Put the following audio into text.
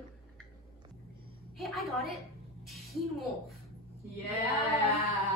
Hey, I got it. Teen Wolf. Yeah.